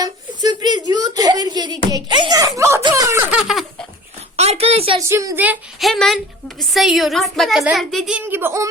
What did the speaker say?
Sürpriz YouTuber gelecek. Enes Batur. Arkadaşlar, şimdi hemen sayıyoruz. Bakalım. Arkadaşlar, dediğim gibi.